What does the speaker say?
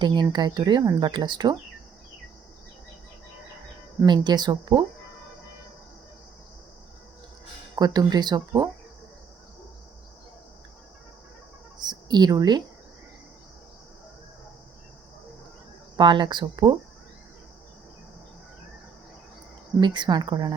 ತೆಂಗಿನಕಾಯಿ ತುರಿ ಒಂದು ಬಟ್ಲಷ್ಟು, ಮೆಂತ್ಯ ಸೊಪ್ಪು, ಕೊತ್ತಂಬರಿ ಸೊಪ್ಪು, ಈರುಳ್ಳಿ, ಪಾಲಕ್ ಸೊಪ್ಪು ಮಿಕ್ಸ್ ಮಾಡ್ಕೊಳ್ಳೋಣ.